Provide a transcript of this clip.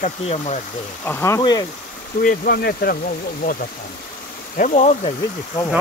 Kapija moja gde je. Aha. Tu je 2 metra voda tamo. Evo ovde, vidiš ovo.